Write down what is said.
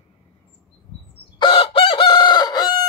(no speech)